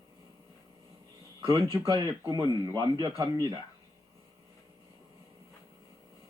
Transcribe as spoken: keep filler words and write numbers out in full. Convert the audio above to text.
건축가의 꿈은 완벽합니다.